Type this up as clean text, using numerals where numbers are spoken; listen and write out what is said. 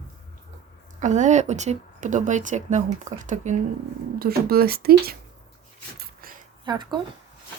Але оцей подобається як на губках. Так він дуже блистить. Ярко.